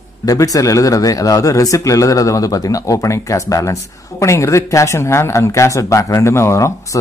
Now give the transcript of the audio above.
Debit சைடில் எழுதுறது, அதாவது ரெசிப்ட்ல எழுதுறது வந்து பாத்தீங்கன்னா opening cash balance. ஓப்பனிங்கிறது cash in hand and cash at bank ரெண்டுமே வரும். ஸோ